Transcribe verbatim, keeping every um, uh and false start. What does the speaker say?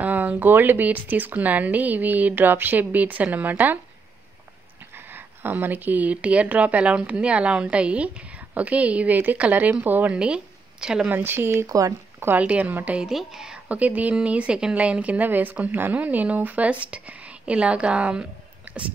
Gold beads తీసుకున్నా అండి. ఇవి drop shape beads అన్నమాట. మనకి టియర్ డ్రాప్ ఎలా ఉంటుంది అలా ఉంటాయి. ఓకే, ఇవి అయితే కలర్ ఏం పోవండి, చాలా మంచి క్వా క్వాలిటీ అనమాట ఇది. ఓకే, దీన్ని సెకండ్ లైన్ కింద వేసుకుంటున్నాను నేను. ఫస్ట్ ఇలాగా.